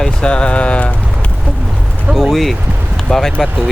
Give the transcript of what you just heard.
Sa Tuwi. Bakit ba Tuwi?